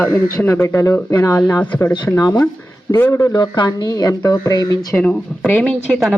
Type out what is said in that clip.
వినుచున్న బిడ్డలు వినాలని ఆశపడుచున్నాము. దేవుడు లోకాన్ని ఎంతో ప్రేమించెను, ప్రేమించి తన